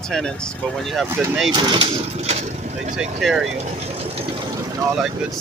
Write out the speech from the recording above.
Tenants, but when you have good neighbors, they take care of you and all that good.